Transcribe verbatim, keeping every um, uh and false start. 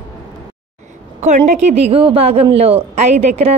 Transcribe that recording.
కొండకి దిగువ భాగంలో ఐదు ఎకరాల.